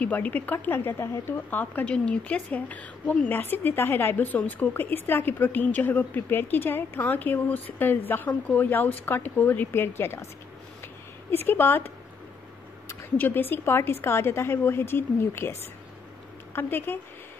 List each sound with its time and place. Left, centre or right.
0.0 s a woman's voice: centre
11.3 s a woman's voice: left